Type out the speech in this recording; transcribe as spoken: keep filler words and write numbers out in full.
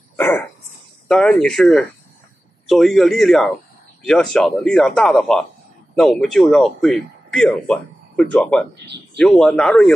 当然，你是作为一个力量比较小的，力量大的话，那我们就要会变换，会转换。比如我拿着你。